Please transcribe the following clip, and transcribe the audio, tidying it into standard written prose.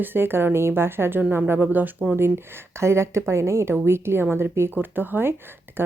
কারণ এই বাসার জন্য আমরা আবার 10-15 দিন খালি রাখতে পারি নাই, এটা উইকলি আমাদের পে করতে হয়। কারণ।